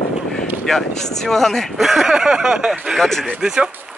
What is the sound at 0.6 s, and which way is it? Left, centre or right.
Speech, centre.